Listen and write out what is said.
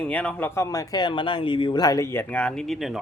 อย่างเงี้ยเนาะเราเข้ามาแค่มานั่งรีวิวรายละเอียดงานนิดๆหน่อยๆ